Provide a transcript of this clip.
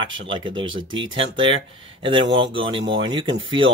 Like there's a detent there, and then it won't go anymore. And you can feel